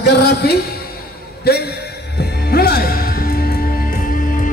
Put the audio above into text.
Agar rapi. Oke, mulai.